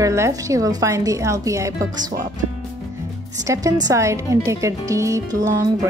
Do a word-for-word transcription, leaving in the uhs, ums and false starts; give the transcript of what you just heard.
Your left, you will find the L B I Book Swap. Step inside and take a deep, long breath.